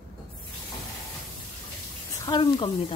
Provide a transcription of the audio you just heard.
서른 겁니다.